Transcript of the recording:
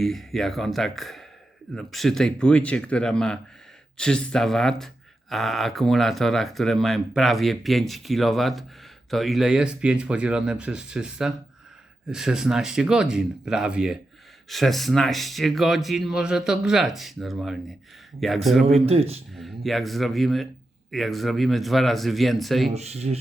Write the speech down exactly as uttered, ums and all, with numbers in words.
I jak on tak no, przy tej płycie, która ma trzysta watów, a akumulatorach, które mają prawie pięć kilowatów, to ile jest? pięć podzielone przez trzysta? szesnaście godzin prawie. szesnaście godzin może to grzać normalnie. Jak zrobimy, Teoretycznie. Nie? jak zrobimy, jak zrobimy dwa razy więcej, No, trzydzieści.